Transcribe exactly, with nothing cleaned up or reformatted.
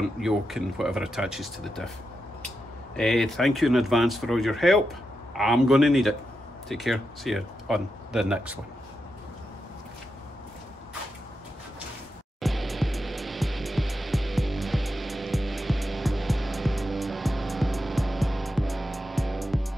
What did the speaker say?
Yoke and whatever attaches to the diff. Uh, thank you in advance for all your help. I'm gonna need it. Take care. See you on the next one.